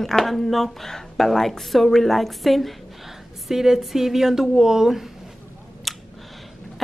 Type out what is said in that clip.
I don't know, but like so relaxing. See the TV on the wall.